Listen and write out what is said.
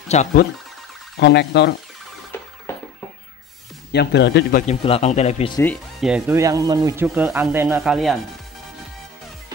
Cabut konektor yang berada di bagian belakang televisi, yaitu yang menuju ke antena kalian.